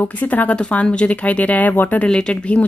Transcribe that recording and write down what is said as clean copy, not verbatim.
किसी तरह का तूफान मुझे दिखाई दे रहा है, वाटर रिलेटेड भी।